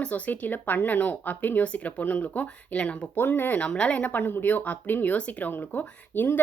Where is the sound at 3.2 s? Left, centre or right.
Left.